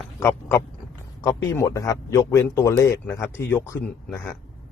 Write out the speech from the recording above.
ก๊อปปี้หมดนะครับ ยกเว้นตัวเลขนะครับ ที่ยกขึ้นนะฮะ